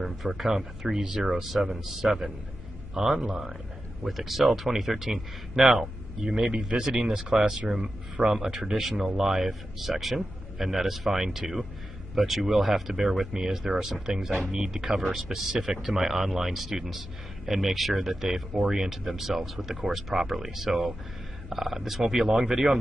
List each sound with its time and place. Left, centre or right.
0.4 s speech: centre